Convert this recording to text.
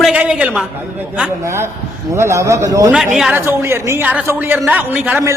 கை வைக்கலுமா? நீ அரச ஊழியர், நீ அரச ஊழியர்னா உன்னை கடமையில.